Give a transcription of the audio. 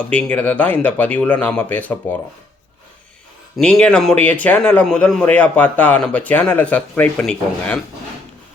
அப்படிங்கிறத தான் இந்த பதிவில் நாம் பேச போகிறோம். நீங்கள் நம்முடைய சேனலை முதல் முறையாக பார்த்தா நம்ம சேனலை சப்ஸ்கிரைப் பண்ணிக்கோங்க.